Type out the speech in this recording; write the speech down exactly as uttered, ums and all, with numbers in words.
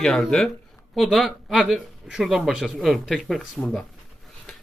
Geldi. O da hadi şuradan başlasın. Ön tekme kısmında.